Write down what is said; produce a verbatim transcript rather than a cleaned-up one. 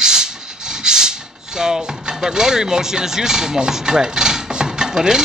So, but rotary motion is useful motion. Right. But in